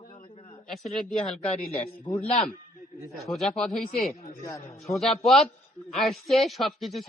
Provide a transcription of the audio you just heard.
Accelerator দিয়ে হালকা relax, ঘুরলাম, সোজা পথ হইছে, সোজা পথ আসছে, সবকিছু।